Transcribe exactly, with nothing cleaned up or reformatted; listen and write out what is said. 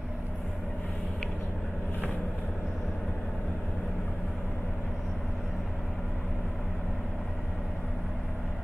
(no speech)